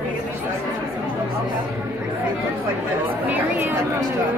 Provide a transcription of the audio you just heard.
Marianne.